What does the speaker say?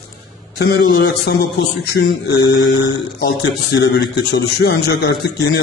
Temel olarak Samba POS 3'ün altyapısıyla birlikte çalışıyor. Ancak artık yeni